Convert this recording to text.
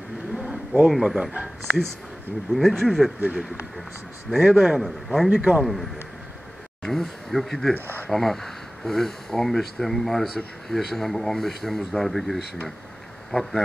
Olmadan siz bu ne cüretle gelip yıkarsınız? Neye dayanarak? Hangi kanuna dayanarak? Yok idi ama tabii 15 Temmuz maalesef yaşanan bu 15 Temmuz darbe girişimi patlayan.